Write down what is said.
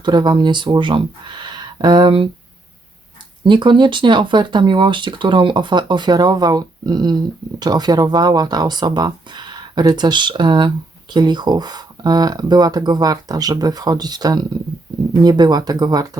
Które wam nie służą. Niekoniecznie oferta miłości, którą ofiarował, czy ofiarowała ta osoba, rycerz kielichów, była tego warta, żeby wchodzić w ten, nie była tego warta,